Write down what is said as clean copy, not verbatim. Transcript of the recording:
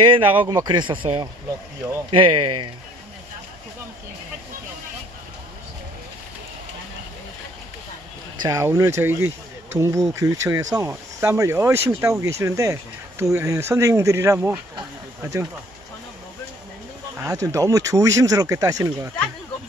나가고 막 그랬었어요. 럭비요. 예. 자, 오늘 저희 동부교육청에서 쌈을 열심히 따고 계시는데 또 선생님들이라 뭐 아주 너무 조심스럽게 따시는 것 같아요.